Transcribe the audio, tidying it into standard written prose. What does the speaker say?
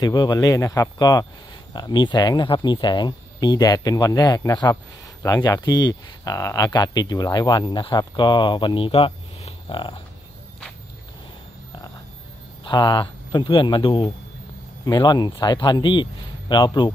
Silver Valley นะครับก็ มีแสงนะครับมีแสงมีแดดเป็นวันแรกนะครับ หลังจากที่อากาศปิดอยู่หลายวันนะครับ ก็วันนี้ก็ พาเพื่อนๆมาดู เมลอนสายพันธุ์ที่เราปลูก